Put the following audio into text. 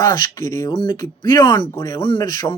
কেড়ে, অন্যকে পীড়ন করে, অন্যের।